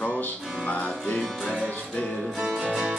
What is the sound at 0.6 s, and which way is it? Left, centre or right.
Music, left.